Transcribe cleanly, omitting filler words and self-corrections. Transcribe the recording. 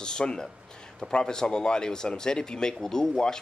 Sunnah. The Prophet ﷺ said, if you make wudu, wash